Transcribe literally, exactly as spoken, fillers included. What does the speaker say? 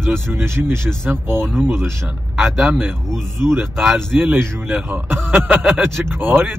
فدراسیون نشین نشستن قانون گذاشتن عدم حضور قرضی لژیونرها. چه کاری.